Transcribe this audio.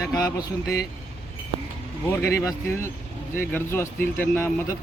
त्या काळापासून ते गोरगरीब असतील, जे गरजू असतील त्यांना मदत.